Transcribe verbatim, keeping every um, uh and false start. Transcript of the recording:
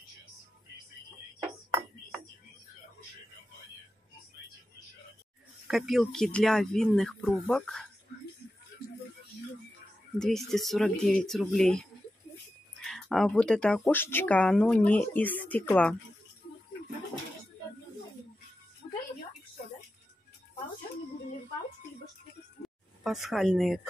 Копилки для винных пробок двести сорок девять рублей. А вот это окошечко, оно не из стекла. Пасхальные.